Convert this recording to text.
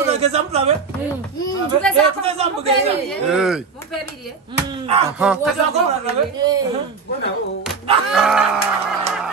Geza mutulabe. Tugeza mugeza. Mumpe ebiri. Gezaako mulabe.